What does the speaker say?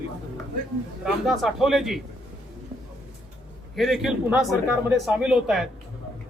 रामदास आठवलेजी हे देखील पुन्हा सरकारमध्ये सामील होत आहेत.